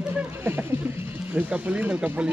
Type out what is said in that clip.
Del Capulín, del Capulín.